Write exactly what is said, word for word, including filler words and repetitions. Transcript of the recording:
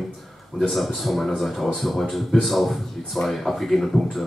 Und deshalb ist von meiner Seite aus für heute bis auf die zwei abgegebenen Punkte.